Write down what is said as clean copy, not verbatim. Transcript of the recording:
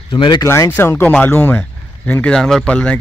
जो मेरे क्लाइंट्स हैं उनको मालूम है जिनके जानवर पल रहे हैं।